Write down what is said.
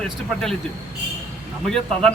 ST ಪಟ್ಟಿಯಲ್ಲಿದ್ದೀವಿ. ನಮಗೆ.